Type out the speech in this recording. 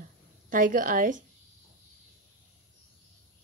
Tiger eyes.